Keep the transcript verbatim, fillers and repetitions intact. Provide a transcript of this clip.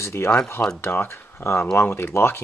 This is the iPod dock, um, along with a locking.